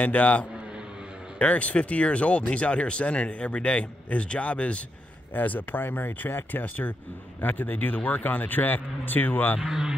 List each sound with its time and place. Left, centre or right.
0.0 s speech: left
5.3 s speech: left
9.6 s speech: centre